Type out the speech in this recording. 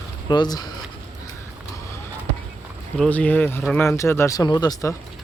रोज रोज हे हरणांचे दर्शन होत असतं.